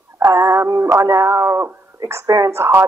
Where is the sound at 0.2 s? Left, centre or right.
Right.